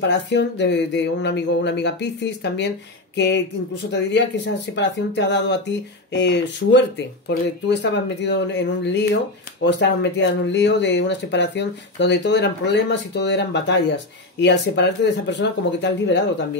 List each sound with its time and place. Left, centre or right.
0.1 s speech: left